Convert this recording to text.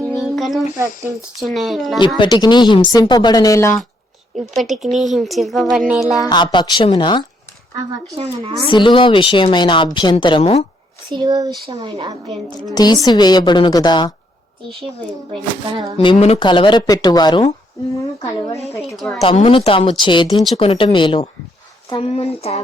ఇంకను ప్రకటించుచున్న ఎట్లా? ఇప్పటికినీ హింసింపబడనేలా? ఇప్పటికి హింసింపబడినేలా? ఆ పక్షమున ఆ పక్షమున సిలువ విషయమైన అభ్యంతరము సిలువ విషయమైన అభ్యంతరం తీసివేయబడును గదా. తీసివేయబడిన కదా. మిమ్మును కలవరపెట్టువారు మిమ్మల్ని కలవర పెట్టువారు తమ్మును తాము ఛేదించుకొనుట మేలు. తమ్మును.